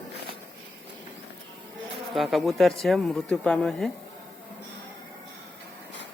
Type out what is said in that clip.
તો આ કબૂતર છે, મૃત્યુ પામ્યો છે.